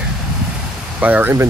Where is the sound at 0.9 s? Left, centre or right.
Right.